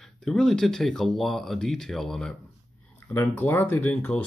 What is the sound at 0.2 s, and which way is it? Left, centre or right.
Speech, centre.